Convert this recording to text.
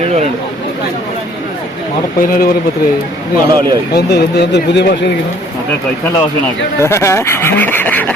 മാട 17 പറയുമ്പോ എത്രയായി? എന്ത് എന്ത് എന്ത് പുതിയ ഭാഷ ഇരിക്കുന്നു? മറ്റേ സൈക്കിളിന്റെ ഭാഷയാണ്.